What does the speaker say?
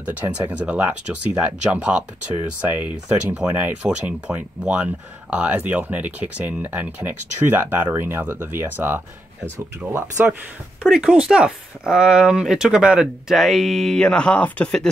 The 10 seconds have elapsed, you'll see that jump up to say 13.8, 14.1 as the alternator kicks in and connects to that battery now that the VSR has hooked it all up. So pretty cool stuff. It took about a day and a half to fit this.